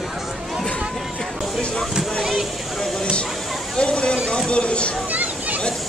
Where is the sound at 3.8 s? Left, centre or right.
Left.